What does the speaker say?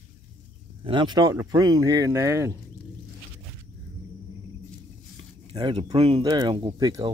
And I'm starting to prune here and there. And there's a prune there I'm going to pick off.